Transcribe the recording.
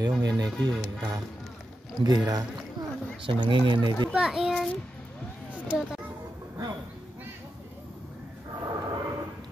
Yo ngene iki ra. Nggih ra. Senenge ngene iki. Pak Ian.